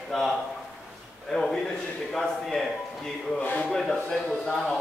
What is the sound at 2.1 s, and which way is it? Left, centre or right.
Speech, centre.